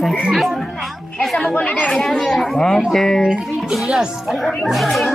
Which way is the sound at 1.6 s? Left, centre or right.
Left.